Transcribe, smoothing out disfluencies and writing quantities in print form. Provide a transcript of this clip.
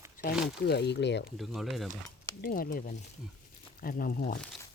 ใส่น้ำเกลืออีกแล้ว ดึงเอาเลยเด้อบ่ ดึงเอาเลยบัดนี้ อาบน้ำร้อน